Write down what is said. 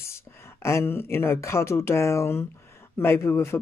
And, you know, cuddle down, maybe with a